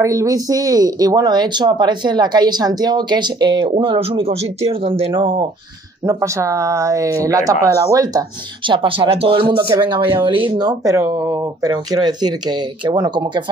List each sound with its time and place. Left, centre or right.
0.0 s speech: centre